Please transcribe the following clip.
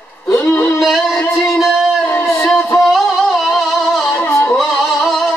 Ümmetine şefaat.